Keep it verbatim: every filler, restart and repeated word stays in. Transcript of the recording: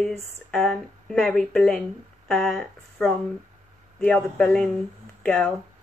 Is um, Mary Boleyn uh, from The Other Boleyn Girl.